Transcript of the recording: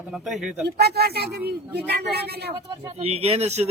ಅಂತ ಹೇಳಿದ್ದಾರೆ. 20 ವರ್ಷ ಆಯ್ತು ಗಿದ್ದ. ಈಗೇನು?